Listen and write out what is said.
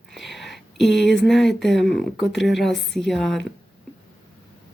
І знаєте, котрий раз я